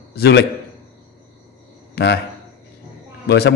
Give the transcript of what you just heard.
dương lịch. Này, bơ sáp.